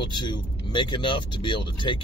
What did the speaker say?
To make enough to be able to take